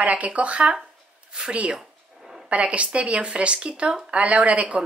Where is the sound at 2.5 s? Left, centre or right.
Right.